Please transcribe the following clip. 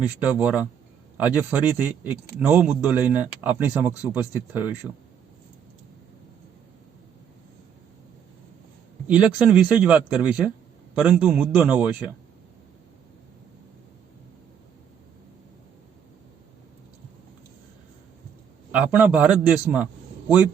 Mister Vora આજે ફરીથી એક નવો મુદ્દો લઈને આપની સમક્ષ ઉપસ્થિત થયો છું. ઇલેક્શન વિશે જ વાત કરવી છે, પરંતુ મુદ્દો નવો છે. આપણા ભારત દેશમાં કોઈ